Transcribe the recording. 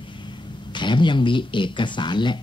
แถมยังมีเอกสารและ